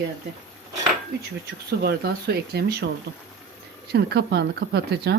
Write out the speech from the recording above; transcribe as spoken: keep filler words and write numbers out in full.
Geldi. Üç buçuk su bardağı su eklemiş oldum. Şimdi kapağını kapatacağım.